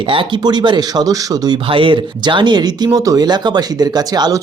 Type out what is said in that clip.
একই পরিবারের সদস্য দুই ভাইয়ের, জানিয়ে রীতিমতো এলাকাবাসীদের কাছে।